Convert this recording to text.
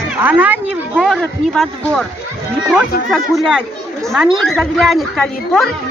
Она ни в город, ни во двор не просится гулять. На миг заглянет в коридор.